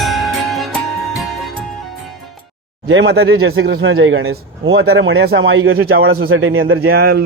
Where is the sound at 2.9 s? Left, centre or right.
Right.